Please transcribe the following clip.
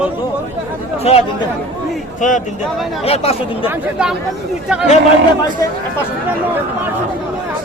6000 দিন দে, 6000 দিন দে, আর 500 দিন দে। বাড়িতে, বাড়িতে, আর 500।